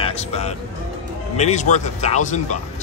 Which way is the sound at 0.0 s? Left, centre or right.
Centre.